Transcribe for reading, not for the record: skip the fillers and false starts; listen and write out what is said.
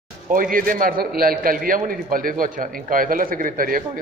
Hoy 10 de marzo, la Alcaldía Municipal de Soacha, en cabeza de la Secretaría de Gobierno